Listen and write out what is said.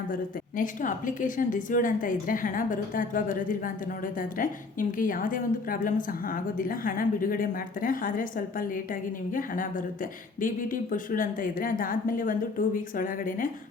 ಬರುತ್ತೆ. Next application received ಅಂತ ಇದ್ದರೆ ಹಣ ಬರುತ್ತಾ ಅಥವಾ ಬರೋದಿಲ್ವಾ ಅಂತ ನೋಡೋದಾದರೆ, ನಿಮಗೆ ಯಾವುದೇ ಒಂದು ಪ್ರಾಬ್ಲಮ್ ಸಹ ಆಗೋದಿಲ್ಲ, ಹಣ ಬಿಡುಗಡೆ ಮಾಡ್ತಾರೆ. ಆದರೆ ಸ್ವಲ್ಪ ಲೇಟಾಗಿ ನಿಮಗೆ ಹಣ ಬರುತ್ತೆ. DBT pushed ಅಂತ ಇದ್ದರೆ ಅದಾದಮೇಲೆ ಒಂದು 2 ವೀಕ್ಸ್ ಒಳಗಡೆನೆ.